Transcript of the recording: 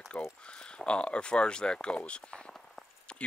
As far as that goes.